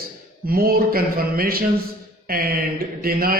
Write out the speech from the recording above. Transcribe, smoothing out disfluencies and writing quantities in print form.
More confirmations and denials.